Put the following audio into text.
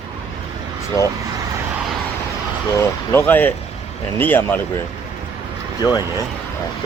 ဆိုတော့လောကရဲ့နိယာမလို့ပဲပြောရင်။